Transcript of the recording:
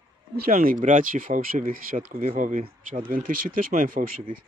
Widzialnych braci fałszywych świadków Jehowy, czy adwentyści też mają fałszywych.